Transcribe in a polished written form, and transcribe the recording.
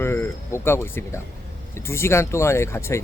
못 가고 있습니다. 2시간 동안 여기 갇혀.